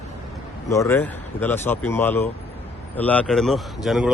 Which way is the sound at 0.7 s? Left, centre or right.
Centre.